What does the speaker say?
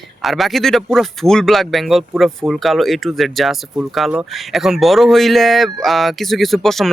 আর বাকি দুইটা পুরো ফুল ব্ল্যাক বেঙ্গল, পুরো ফুল কালো, A to Z যা আছে ফুল কালো। এখন বড় হইলে কিছু কিছু পশম।